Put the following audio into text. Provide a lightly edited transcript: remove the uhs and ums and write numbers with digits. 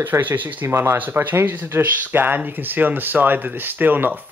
Ratio 16:9. So if I change it to just scan, you can see on the side that it's still not